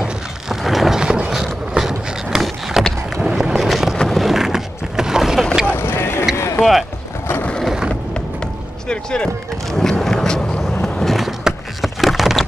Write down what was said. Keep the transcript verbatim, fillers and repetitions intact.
怖い。来てる来てる。